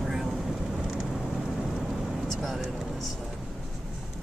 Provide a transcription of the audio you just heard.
Brown. That's about it on this side.